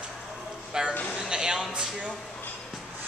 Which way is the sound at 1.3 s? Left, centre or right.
Centre.